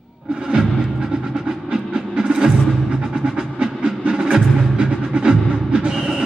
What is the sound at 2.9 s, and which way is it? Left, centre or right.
Music, centre.